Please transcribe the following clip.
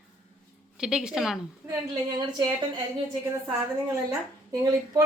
ചിറ്റയ്ക്ക് ഇഷ്ടമാണോ? ഇത് കണ്ടില്ലേ, ഞങ്ങളുടെ ചേട്ടൻ അരിഞ്ഞു വെച്ചേക്കുന്ന സാധനങ്ങളെല്ലാം ഞങ്ങൾ ഇപ്പോൾ.